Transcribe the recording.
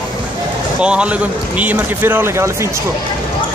Báðum hálfleikum, 9 mörk í fyrri hálfleik er alveg fínt sko.